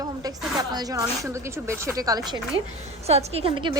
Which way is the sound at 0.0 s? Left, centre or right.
Centre.